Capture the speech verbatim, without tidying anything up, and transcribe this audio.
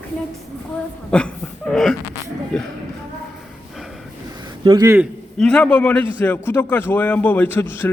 그냥 죽어요. 여기 인사 한 번만 해주세요. 구독과 좋아요 한번 외쳐주실래요?